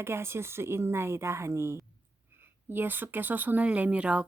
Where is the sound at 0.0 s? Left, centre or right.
Right.